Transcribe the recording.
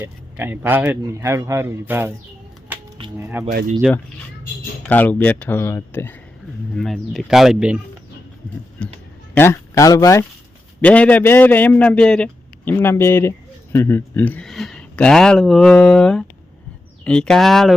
કાંઈ ભાવે જ નહીં, સારું સારું જ ભાવે. અને આ બાજુ જો કાળું બેઠો તે કાળી બેન. હા કાળુભાઈ, બે રે બે રે, એમના બે રે, એમના બે રે. કાળો એ કાળો.